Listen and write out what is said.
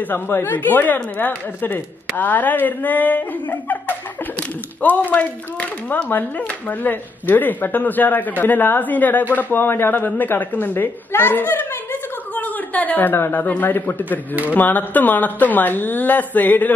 സംഭവമായി പോയി. പോടിയായിരുന്നു, എടുത്തിട്ട് ആരാ വരുന്നേ? ഓ my God, ഉമ്മ മല്ലേ മല്ലേ ഡ്യൂടി പെട്ടെന്ന് ഉഷാറാക്കട്ടെ. പിന്നെ ലാസിന്റെ ഇടയിൽ കൂടെ പോകാൻ വേണ്ടി അവിടെ വന്ന് കിടക്കുന്നുണ്ട്. വേണ്ട വേണ്ട, അത് ഒന്നായിട്ട് പൊട്ടിത്തെറിച്ചു. മണത്ത് മണത്ത് മല്ല സൈഡിൽ.